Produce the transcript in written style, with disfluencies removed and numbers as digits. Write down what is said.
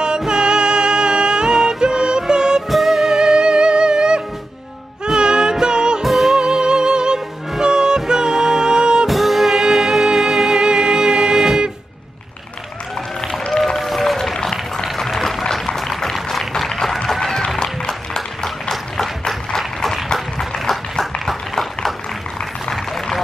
Land of the free and the home of the brave.